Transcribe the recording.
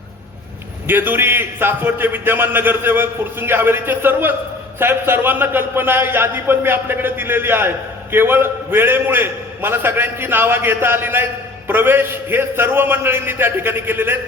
जेजुरी सासवडचे विद्यमान नगरसेवक, फुरसुंगी हवेलीचे सर्वच साहेब, सर्वांना कल्पना आहे. यादी पण मी आपल्याकडे दिलेली आहे. केवळ वेळेमुळे मला सगळ्यांची नावं घेता आली नाहीत. प्रवेश हे सर्व मंडळींनी त्या ठिकाणी केलेले आहेत.